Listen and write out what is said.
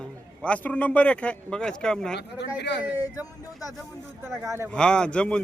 वासरू नंबर एक आहे, बघायचं काम नाही. जमून देऊ, जमून देऊ त्याला गाड्या. हा, जमून.